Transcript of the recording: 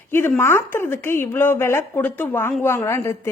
இது மாத்துறதுக்கு இவ்வளோ விலை கொடுத்து வாங்குவாங்களான்றது.